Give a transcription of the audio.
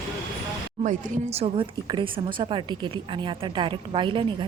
मैत्रिणींसोबत इकडे समोसा पार्टी केली आणि आता डायरेक्ट वाईला निघाले.